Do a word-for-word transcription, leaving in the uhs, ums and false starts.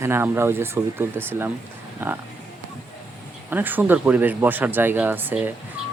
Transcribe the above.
এখানে আমরা ওই যে ছবি তুলতেছিলাম। অনেক সুন্দর পরিবেশ, বসার জায়গা আছে।